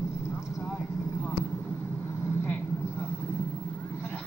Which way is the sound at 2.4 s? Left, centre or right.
Left.